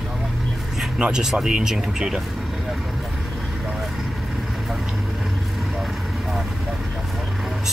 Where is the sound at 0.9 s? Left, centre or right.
Right.